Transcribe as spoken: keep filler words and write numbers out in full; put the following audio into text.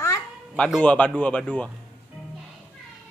Bà đùa, bà đùa, bà đùa.